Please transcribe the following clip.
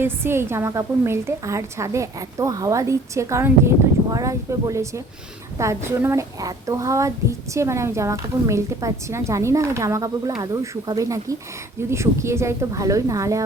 এসেছি এই জামা কাপড় মেলতে। আর ছাদে এত হাওয়া দিচ্ছে, কারণ যেহেতু ঝড় আসবে বলেছে, তার জন্য মানে এত হাওয়া দিচ্ছে, মানে আমি জামা কাপড় মেলতে পারছি না। জানি না জামা কাপড়গুলো আদৌ শুকাবে নাকি, যদি শুকিয়ে যায় তো ভালোই, নাহলে।